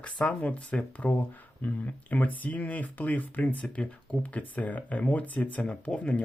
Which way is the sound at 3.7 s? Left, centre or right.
Centre.